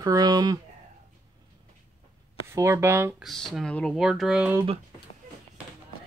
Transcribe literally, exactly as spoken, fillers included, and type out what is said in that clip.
Room, four bunks, and a little wardrobe.